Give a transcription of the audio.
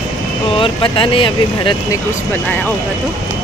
और पता नहीं अभी भरत ने कुछ बनाया होगा तो।